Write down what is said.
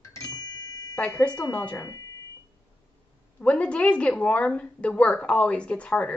By Crystal Meldrum. When the days get warm, the work always gets harder.